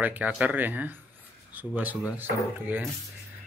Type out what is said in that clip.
क्या कर रहे हैं, सुबह सुबह सब उठ गए हैं।